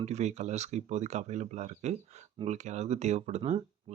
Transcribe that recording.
25 கலர்ஸ்க்கு இப்போதைக்கு அவைலபிளாக இருக்குது. உங்களுக்கு யாராவது தேவைப்படுதுன்னா.